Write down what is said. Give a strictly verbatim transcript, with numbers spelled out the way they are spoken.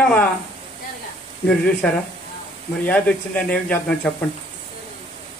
మీరు చూసారా? మరి యాది వచ్చిందని ఏం చేద్దాం చెప్పండి.